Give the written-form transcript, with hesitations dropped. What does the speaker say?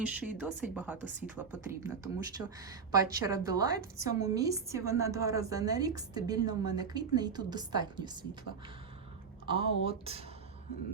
Що їй досить багато світла потрібно, тому що Патчера Delight в цьому місці, вона два рази на рік стабільно в мене квітне, і тут достатньо світла. А от